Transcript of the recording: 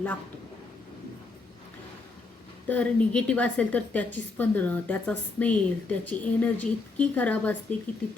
लागतो. तर निगेटिव्ह असेल तर त्याची स्पंदनं, त्याचा स्मेल, त्याची एनर्जी इतकी खराब असते की तिथं.